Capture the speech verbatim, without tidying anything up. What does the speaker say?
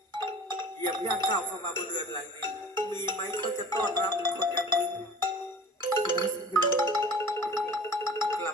เหยียบย่างก้าวเข้ามาบนเรือนหลังนี้ มีไหมเขาจะต้อนรับคนอย่างมึง กลับ